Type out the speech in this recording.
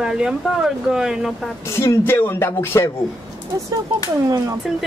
Ale, m pa wè l gen anyen non, papi. Si m te wè w, m t ap obsève w. Eseye konprann mwen non. Si m te.